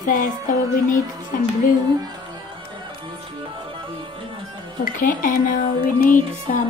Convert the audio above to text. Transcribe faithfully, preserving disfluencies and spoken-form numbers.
First, we need some blue. Okay, and uh, we need some.